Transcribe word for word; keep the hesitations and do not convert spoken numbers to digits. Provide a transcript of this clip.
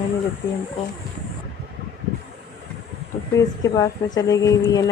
रहने देती हमको। तो फिर इसके बाद मैं चली गई वी एन।